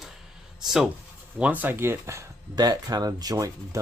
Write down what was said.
So once I get that kind of joint